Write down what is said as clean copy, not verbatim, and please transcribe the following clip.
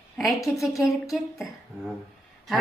Kecha kelib ketdi.